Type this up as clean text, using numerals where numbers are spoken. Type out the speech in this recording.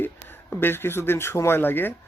বেশ কিছুদিন সময় লাগে।